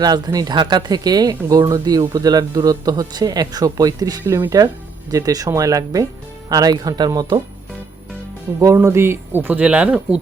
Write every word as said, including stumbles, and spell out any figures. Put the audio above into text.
রাজধানী ঢাকা থেকে গৌরনদী উপজেলার দূরত্ব হচ্ছে একশো পঁয়ত্রিশ কিলোমিটার, যেতে সময় লাগবে আড়াই ঘন্টার মতো। গৌরনদী উপজেলার।